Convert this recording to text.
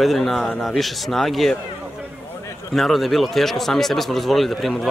Pobedili na više snage. Naravno da je bilo teško, sami sebi smo dozvolili da primimo dva.